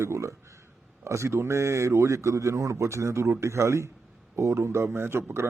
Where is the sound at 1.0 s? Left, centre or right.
Right.